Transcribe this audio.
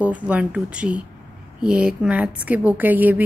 1 2 3। ये एक मैथ्स की बुक है, ये भी।